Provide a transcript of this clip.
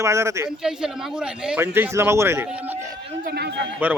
बाजारात आहे? 85ला मागू राहिले. 85ला मागू राहिले. यांना द्यायचे. तुमचं नाव सांगा. बरोबर.